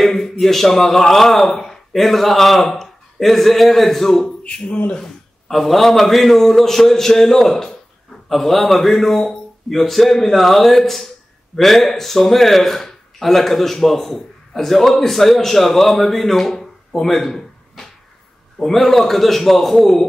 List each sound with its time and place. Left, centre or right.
0.0 s a man's voice: centre
4.5 s speech: left
5.5 s a man's voice: centre